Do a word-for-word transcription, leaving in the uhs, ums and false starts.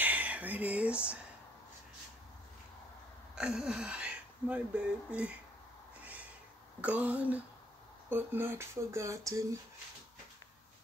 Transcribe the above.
Here it is. Uh, my baby. Gone, but not forgotten.